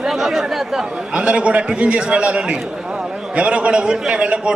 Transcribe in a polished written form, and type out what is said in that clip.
అందరూ కూడా టిఫిన్ చేసి వెళ్ళాలండి. ఎవరు కూడా ఊరికే వెళ్ళకూడదు.